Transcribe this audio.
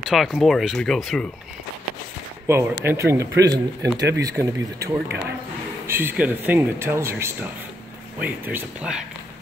Talk more as we go through. Well, we're entering the prison, and Debbie's going to be the tour guide. She's got a thing that tells her stuff. Wait, there's a plaque.